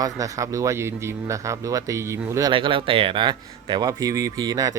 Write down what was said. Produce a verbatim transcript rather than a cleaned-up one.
สนะครับหรือว่ายืนยิมนะครับหรือว่าตียิมหรืออะไรก็แล้วแต่นะ แต่ว่า PVP น่าจะ